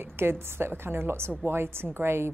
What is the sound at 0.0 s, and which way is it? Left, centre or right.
A woman's voice, right.